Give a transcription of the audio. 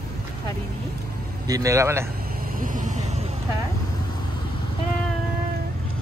Hari ni Dinner kat mana? Dekat. Tada!